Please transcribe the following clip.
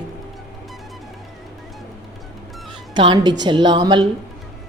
தாண்டி செல்லாமல்.